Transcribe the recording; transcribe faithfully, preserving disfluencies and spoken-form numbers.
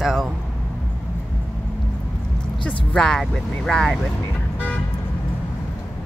So just ride with me, ride with me.